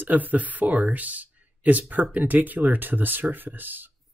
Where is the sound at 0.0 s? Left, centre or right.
Right.